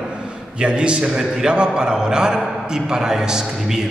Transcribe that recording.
Y allí se retiraba para orar y para escribir.